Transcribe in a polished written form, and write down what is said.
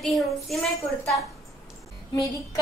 हूँ, मैं कुर्ता मेरी।